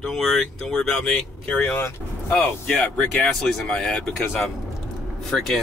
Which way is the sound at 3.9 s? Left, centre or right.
Centre.